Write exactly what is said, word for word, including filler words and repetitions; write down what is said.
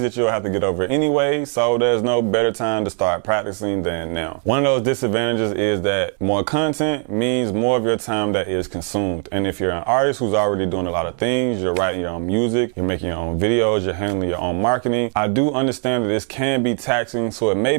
That you'll have to get over anyway, so there's no better time to start practicing than now. One of those disadvantages is that more content means more of your time that is consumed. And if you're an artist who's already doing a lot of things, you're writing your own music, you're making your own videos, you're handling your own marketing, I do understand that this can be taxing, so it may